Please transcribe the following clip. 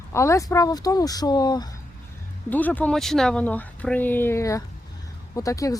Але справа в тому, що дуже помочне воно при отаких.